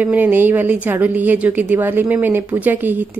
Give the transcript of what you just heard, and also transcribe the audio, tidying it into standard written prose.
मैंने नई वाली झाड़ू ली है जो कि दिवाली में मैंने पूजा की।